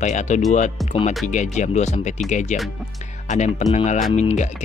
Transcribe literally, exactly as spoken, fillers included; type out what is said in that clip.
Atau dua koma tiga jam, dua sampai tiga jam. Ada yang pernah ngalamin nggak?